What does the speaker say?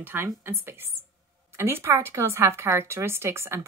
Time and space. And these particles have characteristics and